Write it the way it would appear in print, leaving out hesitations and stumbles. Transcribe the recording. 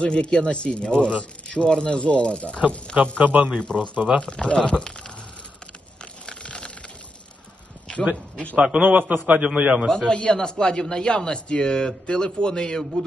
Яке насіння. Боже. Ось, чорне золото. Кабани просто, да? Так. Все, вийшло? Так, воно у вас на складі в наявності. Воно є на складі в наявності. Телефони будуть.